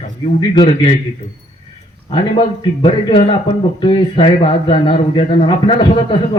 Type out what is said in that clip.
एवढी गर्दी आहे तिथं. आणि मग बरेच वेळेला आपण बघतोय, साहेब आज जाणार, उद्या जाणार. आपल्याला सुद्धा तसंच.